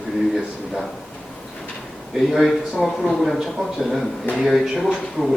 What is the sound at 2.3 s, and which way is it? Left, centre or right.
A man's voice, centre.